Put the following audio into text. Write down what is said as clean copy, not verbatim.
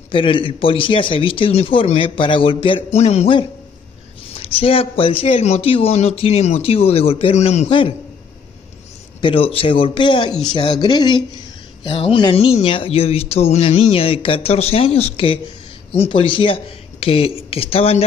Pero el policía se viste de uniforme para golpear una mujer. Sea cual sea el motivo, no tiene motivo de golpear a una mujer. Pero se golpea y se agrede a una niña. Yo he visto una niña de 14 años que un policía que estaba andando.